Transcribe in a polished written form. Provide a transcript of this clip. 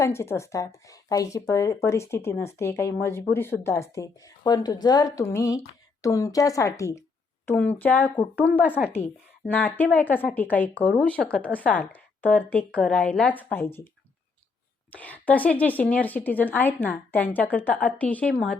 प्रत्येकांचीच असतात. काहीची परिस्थिती नसते, काही मजबुरीसुद्धा असते. परंतु जर तुम्ही तुमच्यासाठी, तुमच्या कुटुंबासाठी, नातेवाईकासाठी काही करू शकत असाल तर ते करायलाच पाहिजे. तसेच जे सिनियर सिटीजन आहेत ना, त्यांच्याकरिता अतिशय.